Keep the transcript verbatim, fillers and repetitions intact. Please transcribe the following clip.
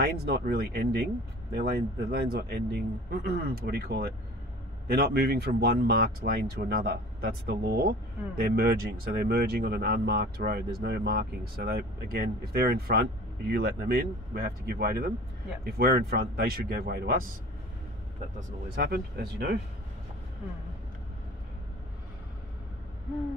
Lane's not really ending. Their lane, the lane's not ending. What do you call it? They're not moving from one marked lane to another. That's the law. Mm. They're merging. So they're merging on an unmarked road. There's no markings. So they, again, if they're in front, you let them in. We have to give way to them. Yeah. If we're in front, they should give way to us. That doesn't always happen, as you know. Mm.